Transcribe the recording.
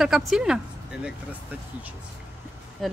Коптильня? Электростатическая.